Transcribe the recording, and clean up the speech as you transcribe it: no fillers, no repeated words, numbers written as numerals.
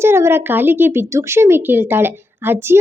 ಅವರ ಕಾಲಿಗೆ ಬಿದ್ದು ಕ್ಷಮೆ ಕೇಳ್ತಾಳೆ. ಅಜ್ಜಿ.